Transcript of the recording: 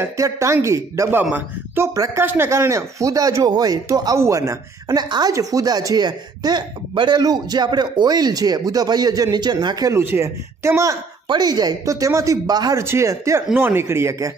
તે ટાંગી ડબ્બામાં, તો પ્રકાશના કારણે ફૂદા જો હોય તો આવવાના. અને આ જ ફૂદા છે તે બળેલું જે આપણે ઓઇલ છે, બુધાભાઈએ જે નીચે નાખેલું છે તેમાં પડી જાય તો તેમાંથી બહાર છે તે ન નીકળી શકે.